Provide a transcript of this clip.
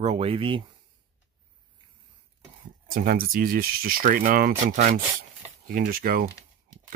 Real wavy. Sometimes it's easiest just to straighten them. Sometimes you can just go